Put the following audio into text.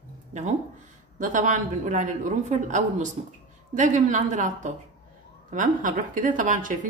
اهو. ده طبعا بنقول عليه القرنفل أو المسمار، ده جاي من عند العطار. تمام. هنروح كده، طبعا شايفين.